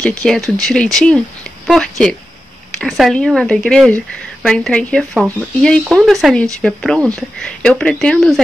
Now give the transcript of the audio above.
Que é tudo direitinho, porque a salinha lá da igreja vai entrar em reforma. E aí, quando a salinha estiver pronta, eu pretendo usar